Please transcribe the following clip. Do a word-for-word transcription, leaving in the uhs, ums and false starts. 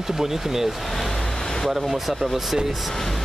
Muito bonito mesmo. Agora eu vou mostrar pra vocês.